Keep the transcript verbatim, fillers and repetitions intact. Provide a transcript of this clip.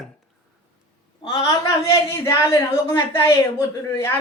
Allah verdiyse alırım. Hükümet dayı oturur.